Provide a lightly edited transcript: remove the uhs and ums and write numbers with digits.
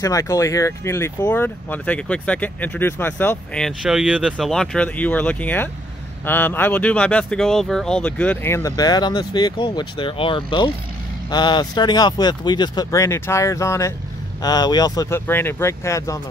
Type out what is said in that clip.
Tim Ikoli here at Community Ford. I want to take a quick second, introduce myself, and show you this Elantra that you are looking at. I will do my best to go over all the good and the bad on this vehicle, which there are both. Starting off with, we just put brand new tires on it. We also put brand new brake pads on the